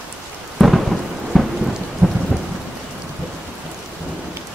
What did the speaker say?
(no speech)